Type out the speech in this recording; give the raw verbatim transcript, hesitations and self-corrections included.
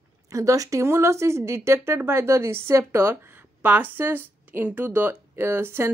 The stimulus is detected by the receptor, passes into the uh,